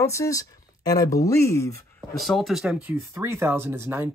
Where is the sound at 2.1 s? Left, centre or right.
Centre.